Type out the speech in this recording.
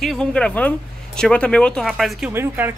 Aqui, vamos gravando. Chegou também outro rapaz aqui, o mesmo cara.